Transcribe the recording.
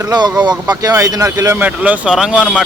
ఒక పక్క ఏమో 5.5 కిలోమీటర్లు సొరంగం అనమాట.